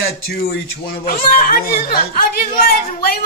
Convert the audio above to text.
Had two, each one of us had one, right? I just wanted to wave.